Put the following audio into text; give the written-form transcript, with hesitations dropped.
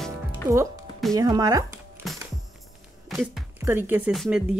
तो ये हमारा इस तरीके से इसमें दिया।